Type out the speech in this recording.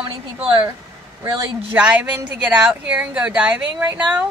Many people are really jiving to get out here and go diving right now.